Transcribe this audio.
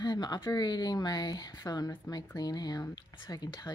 I'm operating my phone with my clean hand so I can tell